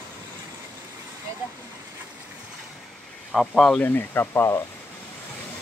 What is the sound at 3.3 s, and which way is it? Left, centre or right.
Speech, centre.